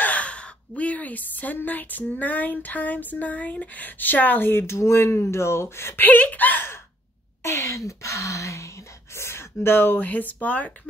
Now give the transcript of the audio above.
Weary sennight 9 times 9 shall he dwindle, peak, and pine, though his bark